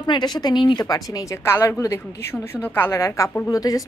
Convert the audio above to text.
আপনারা এটার সাথে নিয়ে নিতে পারছেন। এই যে কালারগুলো দেখুন কি সুন্দর সুন্দর কালার, আর কাপড়গুলোতে জাস্ট।